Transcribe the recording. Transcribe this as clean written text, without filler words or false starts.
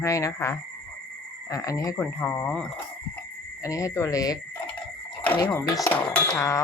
ให้นะคะ อ่ะ อันนี้ให้คนท้อง อันนี้ให้ตัวเล็ก อันนี้ของB2เขา